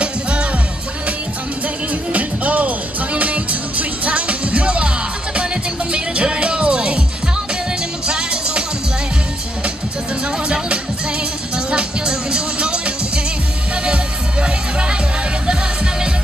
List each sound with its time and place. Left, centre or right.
0.0 s music: right
2.1 s music: right
8.1 s music: right
10.2 s music: right